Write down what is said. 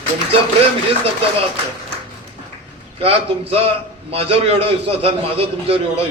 तुमचं प्रेम हेच धबधबा असतं का? तुमचा माझ्यावर एवढा विश्वास आणि माझा तुमच्यावर एवढा.